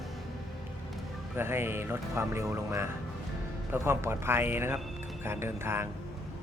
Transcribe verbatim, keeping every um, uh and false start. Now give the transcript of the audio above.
เพื่อให้ลดความเร็วลงมา เพื่อความปลอดภัยนะครับกับการเดินทาง